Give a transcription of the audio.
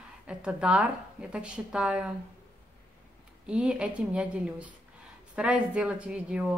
Это дар, я так считаю. И этим я делюсь. Стараюсь сделать видео.